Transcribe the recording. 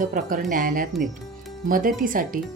प्रकरण न्यायालयात नेतो. मदतीसाठी.